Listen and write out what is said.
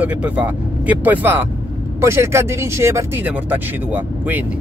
Che puoi fa? Che puoi fa? Puoi cercare di vincere le partite, mortacci tua. Quindi.